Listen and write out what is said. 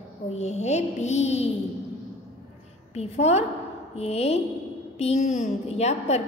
और ये है P, P for ये पिंक या पर्पल।